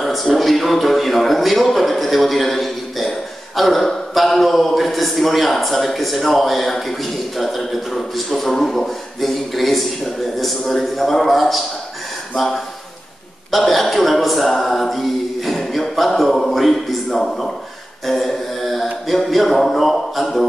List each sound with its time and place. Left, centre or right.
0.0 s a man's voice: centre
18.0 s a sound: centre
19.5 s speech: centre